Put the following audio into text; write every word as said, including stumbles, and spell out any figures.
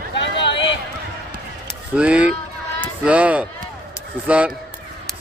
十一、十二、十三。